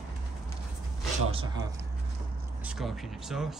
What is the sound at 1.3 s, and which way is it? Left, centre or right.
Speech, centre.